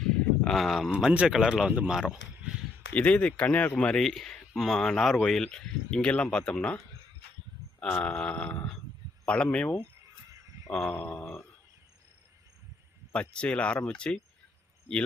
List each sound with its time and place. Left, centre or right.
0.0 s a sound: centre
0.9 s speech: centre
1.3 s speech: centre
2.9 s speech: left
7.8 s speech: centre
10.9 s speech: left
13.1 s speech: centre